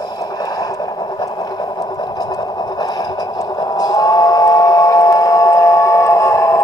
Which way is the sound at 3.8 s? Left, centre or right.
Left.